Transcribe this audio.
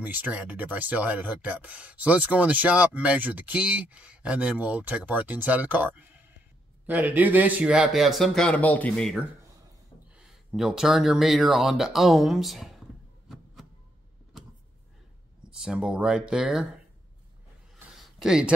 Me stranded if I still had it hooked up. So let's go in the shop, measure the key, and then we'll take apart the inside of the car. Now to do this, you have to have some kind of multimeter. You'll turn your meter on to ohms. Symbol right there. Okay, you